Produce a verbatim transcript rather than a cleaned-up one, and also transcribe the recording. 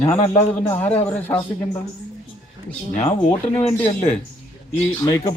ഞാനല്ലാതെ പിന്നെ ആരാ അവരെ ശാസിക്കേണ്ടത്? ഞാൻ വോട്ടിന് വേണ്ടിയല്ലേ ഈ മേക്കപ്പ്.